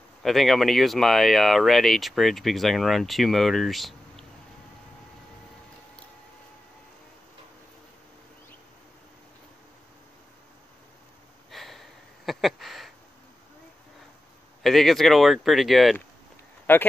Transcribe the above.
I think I'm going to use my red H-bridge because I can run two motors. I think it's going to work pretty good. Okay.